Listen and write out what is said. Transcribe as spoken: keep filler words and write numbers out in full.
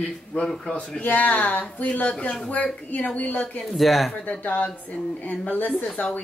Run across anything. Yeah, we look and we're you know we look and Yeah. for the dogs, and and Melissa's always.